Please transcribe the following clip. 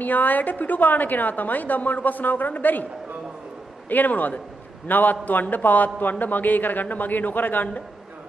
න්‍යායට පිටුපාන කෙනා තමයි ධම්මානුපස්සනාව කරන්න බැරි. ඒ කියන්නේ මොනවද? නවත්වන්න, පවත්වන්න, මගේ කරගන්න, මගේ නොකරගන්න.